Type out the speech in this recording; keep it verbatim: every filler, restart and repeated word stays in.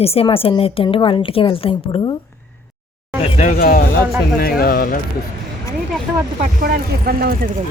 చేసే మా చిన్న అండి, వాళ్ళ ఇంటికి వెళ్తాం ఇప్పుడు. పెద్దవి కావాలా, చిన్నవి కావాలా? అదే పెద్ద వద్దు, పట్టుకోవడానికి ఇబ్బంది అవుతుంది.